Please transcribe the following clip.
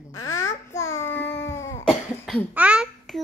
Aku.